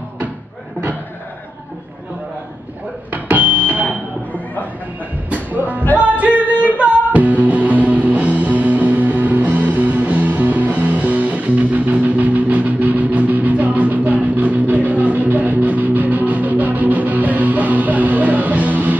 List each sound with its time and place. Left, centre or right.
3.1 s music: right
5.3 s music: right